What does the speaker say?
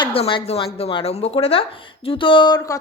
একদম একদম একদম আরম্ভ করে দাও জুতোর।